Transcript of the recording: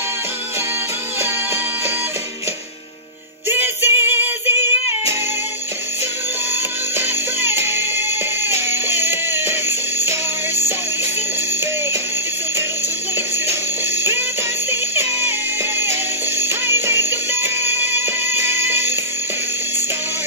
This is the end. So long, my friends. Stars always seem to fade. It's a little too late to reverse the end. I make amends. Stars.